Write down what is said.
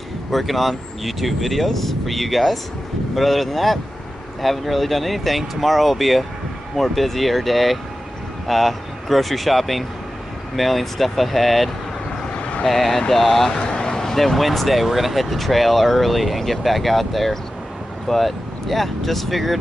Working on YouTube videos for you guys. But other than that, I haven't really done anything. Tomorrow will be a more busier day. Grocery shopping, mailing stuff ahead, and then Wednesday we're gonna hit the trail early and get back out there. But yeah, just figured.